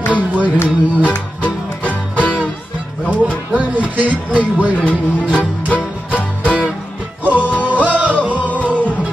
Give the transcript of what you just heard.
Me waiting. Oh, then you keep me waiting. Oh, oh, oh.